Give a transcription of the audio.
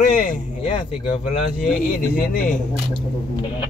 Ya, 13 YI di sini.